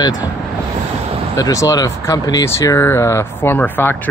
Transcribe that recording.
That there's a lot of companies here, former factories.